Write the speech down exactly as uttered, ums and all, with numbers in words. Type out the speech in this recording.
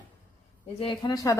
এই যে এখানে সাদা।